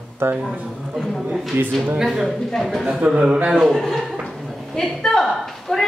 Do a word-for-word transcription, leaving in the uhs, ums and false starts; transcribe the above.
Tay Izuna. えっとこれ。